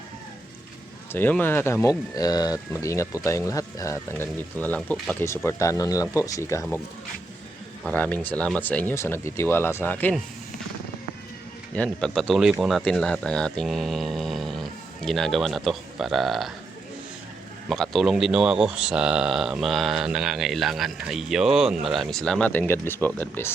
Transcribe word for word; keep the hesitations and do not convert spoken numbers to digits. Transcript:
So yun mga kahamog, at mag-ingat po tayong lahat. At hanggang dito na lang po, pakisuportahan na lang po si Kahamog. Maraming salamat sa inyo sa nagtitiwala sa akin. Yan, ipagpatuloy po natin lahat ang ating ginagawa na to para makatulong din ho ako sa mga nangangailangan. Ayun, maraming salamat and God bless po. God bless.